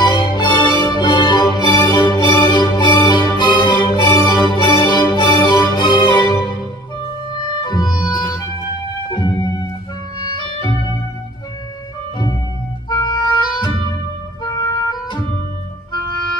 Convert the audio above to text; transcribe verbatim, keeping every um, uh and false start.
(no speech)